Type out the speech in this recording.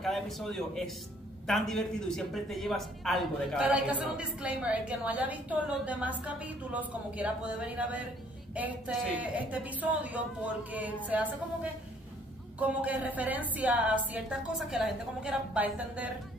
Cada episodio es tan divertido y siempre te llevas algo de cada Pero hay que hacer un disclaimer: el que no haya visto los demás capítulos, como quiera puede venir a ver este episodio, porque se hace como que referencia a ciertas cosas que la gente como quiera va a entender.